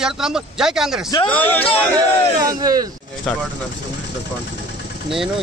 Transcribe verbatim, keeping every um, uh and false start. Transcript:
జరుగుతున్నాము. జై కాంగ్రెస్. నేను.